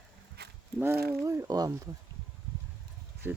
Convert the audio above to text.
มาโอ้ยอ้อม